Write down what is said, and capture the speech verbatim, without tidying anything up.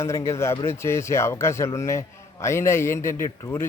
కేంద్రం కింద అభివృద్ధి చేసే అవకాశాలు ఉన్నాయి. అయినా ఏంటంటే టూరిజం.